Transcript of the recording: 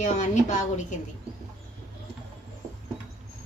అన్నీ బాగా ఉడికింది.